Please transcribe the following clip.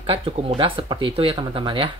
Cukup mudah seperti itu ya teman-teman ya.